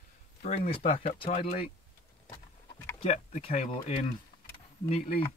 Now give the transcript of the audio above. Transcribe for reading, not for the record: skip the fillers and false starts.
Bring this back up tidily, get the cable in neatly.